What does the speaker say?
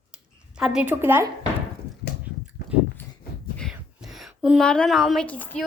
Tadı çok güzel. Bunlardan almak istiyorum.